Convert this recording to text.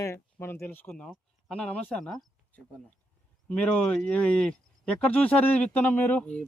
మనం తెలుసుకుందాం. అన్న నమస్తే అన్న. చెప్పన్న. మీరు ఎక్కడ చూసారు ఇది విత్తనం మీరు? ఈ